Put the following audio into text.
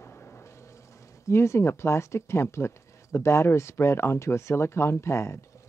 Using a plastic template, the batter is spread onto a silicone pad.